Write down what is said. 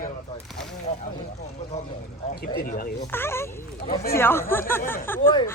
คลิปติดเหลืองอีก เสียว โอ้ย